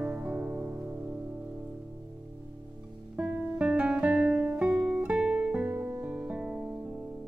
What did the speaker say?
(no speech)